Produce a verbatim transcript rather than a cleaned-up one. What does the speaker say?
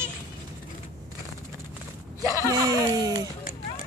Yay!